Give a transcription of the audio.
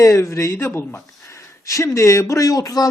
Evreyi de bulmak. Şimdi burayı 36.